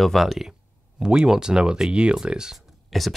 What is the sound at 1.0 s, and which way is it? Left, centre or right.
Speech, centre.